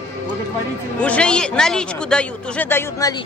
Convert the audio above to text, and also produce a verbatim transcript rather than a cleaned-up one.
Благотворительная Уже наличку дают, уже дают наличку.